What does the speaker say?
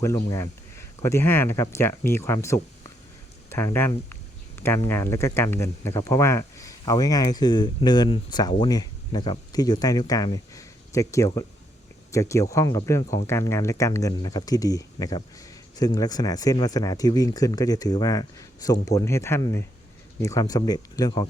พื่อนร่วมงาน ข้อที่5นะครับจะมีความสุข ทางด้าน การงานและก็การเงินนะครับ เพราะว่าเอาง่ายๆก็คือเนินเสาเนี่ยนะครับที่อยู่ใต้นิ้วกลางเนี่ย จะเกี่ยวข้องกับเรื่องของการงานและการเงินนะครับที่ดีนะครับ ซึ่งลักษณะเส้นวาสนาที่วิ่งขึ้นก็จะถือว่าส่งผลให้ท่านเนี่ย มีความสำเร็จเรื่องของ